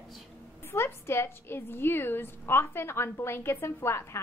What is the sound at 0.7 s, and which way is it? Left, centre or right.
A woman's voice, left.